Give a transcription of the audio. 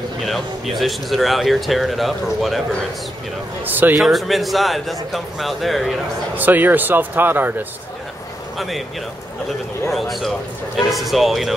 You know, musicians that are out here tearing it up or whatever. It's, you know, so it comes from inside. It doesn't come from out there, you know. So you're a self-taught artist. Yeah. I mean, you know, I live in the world, so, and this is all, you know,